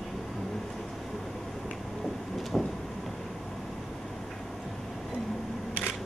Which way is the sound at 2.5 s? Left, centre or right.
Centre.